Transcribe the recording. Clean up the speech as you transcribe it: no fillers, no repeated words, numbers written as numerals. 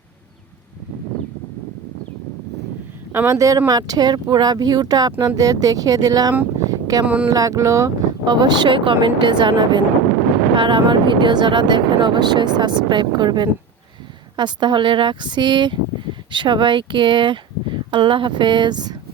আমাদের মাঠের পুরা ভিউটা আপনাদের দেখিয়ে দিলাম, কেমন লাগলো অবশ্যই কমেন্টে জানাবেন। আর আমার ভিডিও যারা দেখেন অবশ্যই সাবস্ক্রাইব করবেন। আজ তাহলে রাখছি, সবাইকে আল্লাহ হাফেজ।